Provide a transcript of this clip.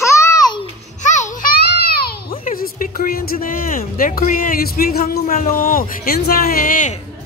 Hey! Hey! Hey! Why did you speak Korean to them? They're Korean. You speak 한국말로. 인사해.